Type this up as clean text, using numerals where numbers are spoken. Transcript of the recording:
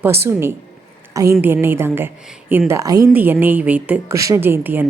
பசு நெய், 5 எண்ணெய் தாங்க. இந்த 5 எண்ணெயை வைத்து கிருஷ்ண ஜெயந்தி.